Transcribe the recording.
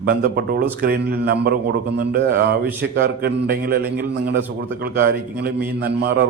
ബന്ധപ്പെട്ടോളൂ. സ്ക്രീനിൽ നമ്പറും കൊടുക്കുന്നുണ്ട്. ആവശ്യക്കാർക്കുണ്ടെങ്കിൽ അല്ലെങ്കിൽ നിങ്ങളുടെ സുഹൃത്തുക്കൾക്ക് ആർക്കെങ്കിലും ഈ നെന്മാറ